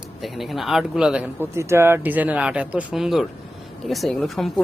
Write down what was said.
দেখেন এখানে আর্টগুলো দেখেন, প্রতিটা ডিজাইনের আর্ট এত সুন্দর, ঠিক আছে? এগুলো সম্পূর্ণ।